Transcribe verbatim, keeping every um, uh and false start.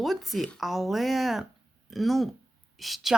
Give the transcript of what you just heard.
Році, але, ну, з